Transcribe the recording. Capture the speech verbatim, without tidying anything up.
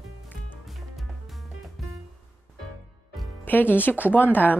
백이십구 번 다음.